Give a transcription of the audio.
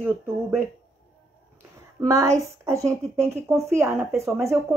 Youtuber. Mas a gente tem que confiar na pessoa. Mas eu